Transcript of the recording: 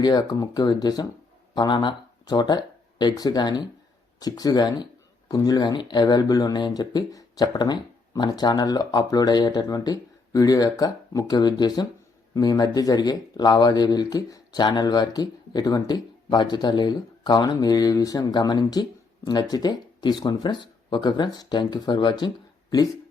Video యొక్క ముఖ్య ఉద్దేశం పలానా చోట ఎగ్స్ కానీ చిక్స్ కానీ పుంజులు కానీ అవైలబుల్ ఉన్నాయని చెప్పి చెప్పడమే మన ఛానల్లో అప్లోడ్ అయ్యేటటువంటి వీడియో యొక్క ముఖ్య ఉద్దేశం. మీ మధ్య జరిగే లావాదేవీలకి ఛానల్ వారికి ఎటువంటి బాధ్యత లేదు. కావున మీరు ఈ విషయం గమనించి నచ్చితే తీసుకోండి friends. Okay friends, thank you for watching. Please.